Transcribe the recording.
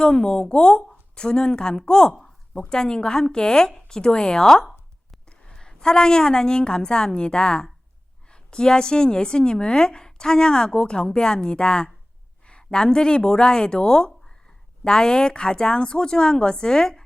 손 모으고 두 눈 감고 목자님과 함께 기도해요. 사랑의 하나님 감사합니다. 귀하신 예수님을 찬양하고 경배합니다. 남들이 뭐라 해도 나의 가장 소중한 것을